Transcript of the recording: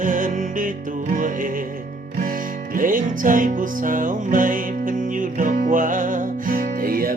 นด้วยตัวเอง เกรงใจผู้สาวใหม่เพิ่นอยู่ดอกว่า แต่อยาก